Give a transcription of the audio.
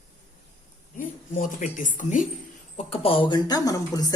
మూత పెట్టేసుకుని ఒక్క పావు గంట మనం పులుసు.